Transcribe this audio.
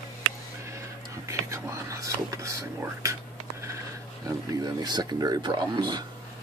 Okay, come on, let's hope this thing worked. I don't need any secondary problems.